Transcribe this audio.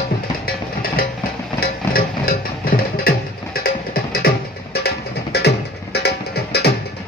(no speech)